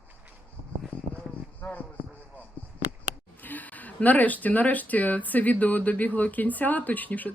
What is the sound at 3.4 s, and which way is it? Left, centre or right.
Speech, left.